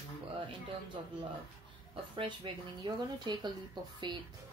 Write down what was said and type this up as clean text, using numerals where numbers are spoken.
In terms of love, a fresh beginning. You're going to take a leap of faith.